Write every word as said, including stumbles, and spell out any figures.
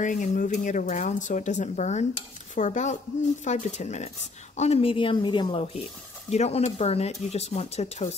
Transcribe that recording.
And moving it around so it doesn't burn for about mm, five to ten minutes on a medium, medium low heat. You don't want to burn it, you just want to toast.